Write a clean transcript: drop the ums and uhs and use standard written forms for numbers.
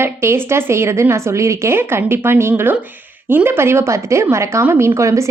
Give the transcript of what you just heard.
டேஸ்ட்டாக செய்கிறதுன்னு நான் சொல்லியிருக்கேன். கண்டிப்பாக நீங்களும் இந்த பதிவை பார்த்துட்டு மறக்காமல் மீன் குழம்பு.